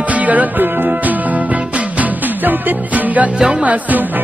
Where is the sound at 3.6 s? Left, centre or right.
Right.